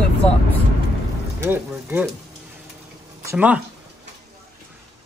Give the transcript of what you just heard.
Flip-flops. We're good, we're good. Chima.